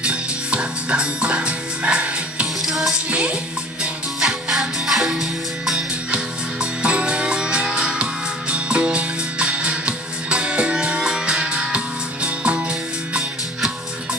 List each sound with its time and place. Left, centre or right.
0.0 s music: right
2.6 s music: centre
3.1 s music: right
4.2 s music: centre
6.1 s music: right